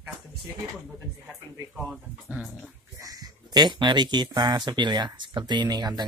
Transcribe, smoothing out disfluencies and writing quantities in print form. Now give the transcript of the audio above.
Kados iki pun mboten sehat ing mriku ngoten. Oke, mari kita spill ya. Seperti ini kandang.